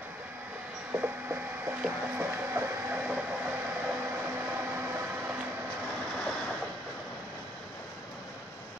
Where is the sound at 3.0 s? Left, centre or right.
Right.